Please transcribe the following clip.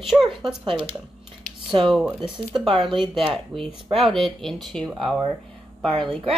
Sure, let's play with them. So this is the barley that we sprouted into our barleygrass.